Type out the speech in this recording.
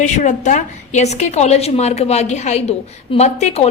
ವೃತ್ತ, S K college ಮಾರ್ಗವಾಗಿ ಹಾಯ್ದು ಮತ್ತೆ.